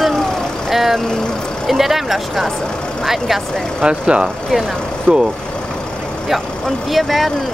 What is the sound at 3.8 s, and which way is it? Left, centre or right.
Speech, right.